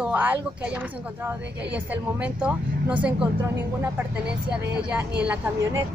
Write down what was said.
Algo que hayamos encontrado de ella, y hasta el momento no se encontró ninguna pertenencia de ella ni en la camioneta.